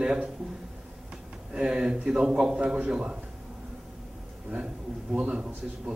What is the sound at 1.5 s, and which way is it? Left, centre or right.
A man's voice, centre.